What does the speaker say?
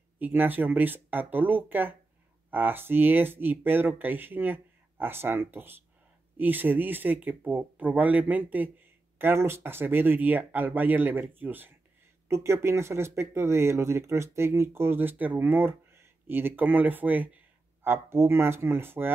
Ignacio Ambriz a Toluca, así es, y Pedro Caixinha a Santos. Y se dice que probablemente Carlos Acevedo iría al Bayer Leverkusen. ¿Tú qué opinas al respecto de los directores técnicos, de este rumor y de cómo le fue a Pumas, cómo le fue